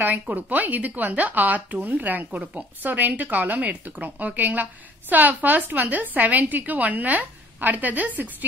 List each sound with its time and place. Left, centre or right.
0.0 s speech: right